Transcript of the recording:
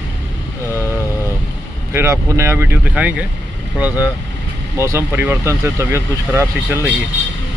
फिर आपको नया वीडियो दिखाएंगे। थोड़ा सा मौसम परिवर्तन से तबीयत कुछ ख़राब सी चल रही है।